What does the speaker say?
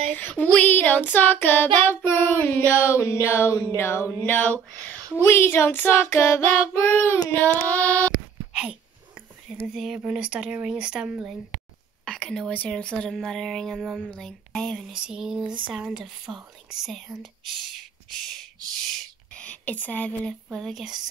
We don't talk about Bruno, no, no, no. We don't talk about Bruno. Hey, good in there, Bruno stuttering and stumbling. I can always hear him sort of muttering and mumbling. I even see the sound of falling sand. Shh, shh, shh. It's a heavy lift with a gift.